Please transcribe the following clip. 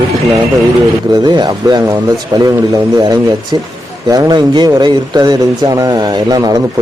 வீட்டுக்குள்ள தான் வீடியோ எடுக்கிறது. அப்படியே அங்கே வந்தாச்சு. பளியங்குடியில் வந்து இறங்கியாச்சு. இறங்கினா இங்கேயே ஒரே இருட்டாதே இருந்துச்சு. ஆனால் எல்லாம் நடந்து.